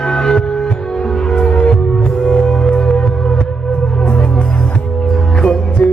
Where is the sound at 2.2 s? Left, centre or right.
Centre.